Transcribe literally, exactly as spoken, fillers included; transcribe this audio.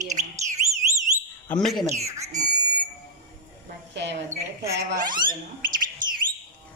අම්මේ කියන්නේ නැද්ද? බත් කෑවද? කෑවා කියනවා.